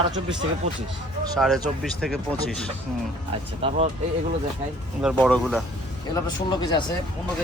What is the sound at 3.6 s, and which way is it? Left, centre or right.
Speech, centre.